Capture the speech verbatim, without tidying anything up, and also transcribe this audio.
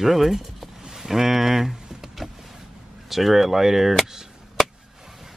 Really? Man, cigarette lighters.